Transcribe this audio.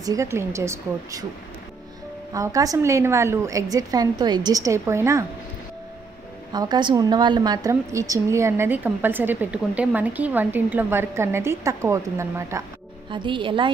ఈజీగా క్లీన్ చేసుకోవచ్చు. అవకాశం లేని వాళ్ళు ఎగ్జిట్ ఫ్యాన్తో అడ్జస్ట్ అయిపోయినా, అవకాశం ఉన్నవాళ్ళు మాత్రం ఈ చిమ్లీ అన్నది కంపల్సరీ పెట్టుకుంటే మనకి వంటింట్లో వర్క్ అన్నది తక్కువ అవుతుందన్నమాట. అది ఎలా